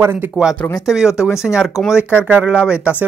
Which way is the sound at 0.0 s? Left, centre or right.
Right.